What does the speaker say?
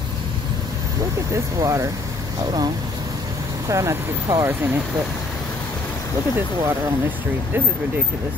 Look at this water. Hold on. I'm trying not to get cars in it, but look at this water on this street. This is ridiculous.